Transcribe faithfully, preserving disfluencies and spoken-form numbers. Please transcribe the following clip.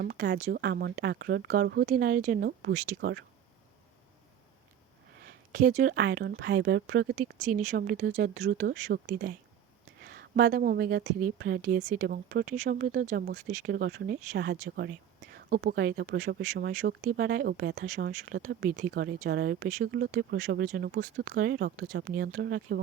কাজু, আমন্ড, আখরোট গর্ভবতী নারীর জন্য পুষ্টিকর। খেজুর আয়রন, ফাইবার, প্রাকৃতিক চিনি সমৃদ্ধ, যা দ্রুত শক্তি দেয়। বাদাম omega three fatty acid এবং প্রোটিন সমৃদ্ধ, যা মস্তিষ্কের গঠনে সাহায্য করে। উপকারিতা: প্রসবের সময় শক্তি বাড়ায় ও ব্যথা সহনশীলতা বৃদ্ধি করে, জরায়ুর পেশিগুলোতে প্রসবের জন্য প্রস্তুত করে, রক্তচাপ নিয়ন্ত্রণ রাখে এবং।